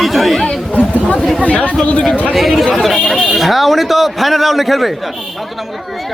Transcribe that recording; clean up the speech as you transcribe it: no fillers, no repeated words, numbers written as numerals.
হ্যাঁ, উনি তো ফাইনাল রাউন্ডে খেলবে।